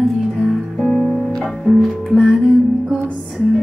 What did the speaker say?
많은 곳을.